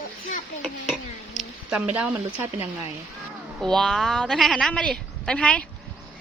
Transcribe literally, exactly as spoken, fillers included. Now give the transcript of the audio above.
รสชาติเป็นยังไง จำไม่ได้ว่ามันรสชาติเป็นยังไง ว้าวแตงไทยหันหน้ามาดิแตงไทย